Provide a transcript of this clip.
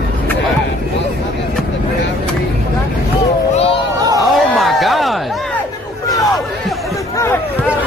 Oh my God.